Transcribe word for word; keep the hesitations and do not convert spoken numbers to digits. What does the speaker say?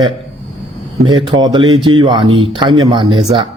မဲထော်တလေးကျေးရွာအနီးထိုင်းမြန်မာနယ်စပ်။